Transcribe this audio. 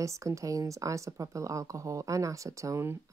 This contains isopropyl alcohol and acetone.